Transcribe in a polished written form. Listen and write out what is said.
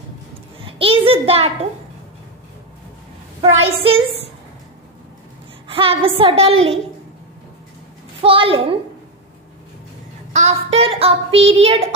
Is that prices have suddenly fallen after a period.